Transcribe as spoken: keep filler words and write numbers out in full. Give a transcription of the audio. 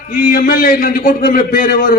ఈ ఎమ్మెల్యే నందికొట్కూరు పేరు ఎవరు?